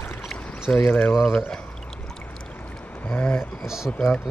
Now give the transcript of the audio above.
Tell you they love it. All right, let's slip out.